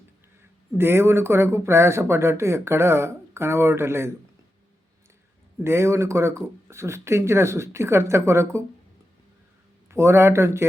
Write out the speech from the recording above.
దేవుని కొరకు ప్రయాసపడ్డట్టు ఎక్కడ కనబడటలేదు. దేవుని కొరకు, సృష్టించిన సృష్టికర్త కొరకు పోరాటం.